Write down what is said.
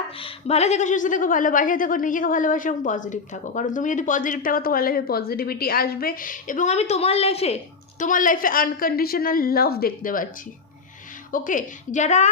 ভালো থেকো, সুস্থ থেকো, ভালোবাসা থেকো, নিজেকে ভালোবাসো এবং পজিটিভ থাকো। কারণ তুমি যদি পজিটিভ থাকো, তোমার লাইফে পজিটিভিটি আসবে। এবং আমি তোমার লাইফে আনকন্ডিশনাল লাভ দেখতে পাচ্ছি। ওকে, যারা।